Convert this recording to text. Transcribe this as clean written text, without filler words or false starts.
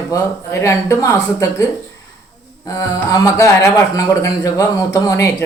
അപ്പോൾ 2 മാസത്തേക്ക് അമ്മക്ക് ആരാ ഭക്ഷണം കൊടുക്കണമെന്ന് വെച്ചപ്പോൾ മൂത്ത മോനെ.